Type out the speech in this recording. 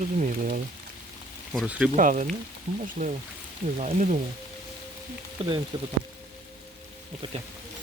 Зрозуміло, але Може, срібло? Цікаве, ну, можливо. Не знаю, не думаю. Подивимося потім. Отаке.